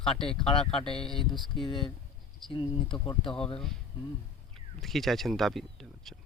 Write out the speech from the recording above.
কাটে, কারা কাটে, এই দুষ্কৃতীদের চিহ্নিত করতে হবে। কি চাইছেন, দাবি জানাচ্ছেন?